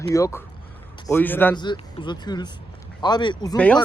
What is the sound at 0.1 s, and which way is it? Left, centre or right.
Speech, centre.